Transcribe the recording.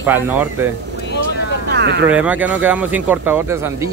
Para el norte. El problema es que nos quedamos sin cortador de sandía.